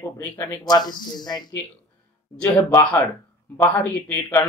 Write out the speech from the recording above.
को ब्रेक करने के बाद इस ट्रेंड लाइन के जो है बाहर ये ट्रेड करना।